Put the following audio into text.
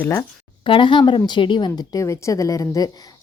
கனகாமரம் செடி வந்துட்டு வச்சதுலேருந்து.